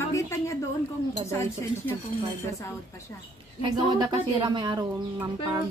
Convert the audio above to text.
Makita niya doon kung sa AdSense niya kung magsasahod pa siya. Kay gawa da kasi ramay araw mampag.